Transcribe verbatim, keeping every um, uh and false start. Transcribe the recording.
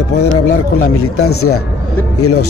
Poder hablar con la militancia y los